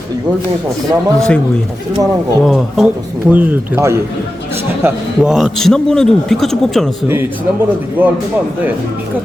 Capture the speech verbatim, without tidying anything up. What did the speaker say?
UR 중에서 그나마 무쇠구이. 쓸만한 거. 와, 한번 보여주셔도 돼요? 아, 예. 와, 지난번에도 피카츄 뽑지 않았어요? 예, 지난번에도 UR 뽑았는데 피카츄.